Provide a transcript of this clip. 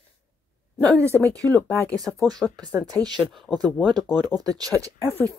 Not only does it make you look bad, it's a false representation of the word of God, of the church, everything.